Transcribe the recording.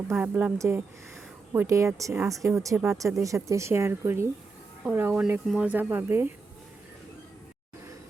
ভাবলাম যে ওইটাই আজকে হচ্ছে বাচ্চাদের সাথে শেয়ার করি, ওরা অনেক মজা পাবে।